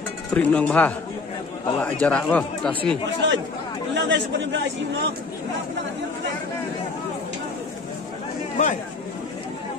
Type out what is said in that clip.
Pring Nongbha ba la ai jara mo mynta sngi.